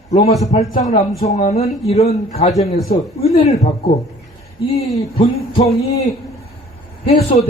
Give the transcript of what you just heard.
로마서 8장을 암송하는 이런 가정에서 은혜를 받고 이 분통이 해소되고.